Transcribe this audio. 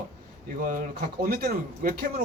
이걸 각 어느 때는 웹캠으로.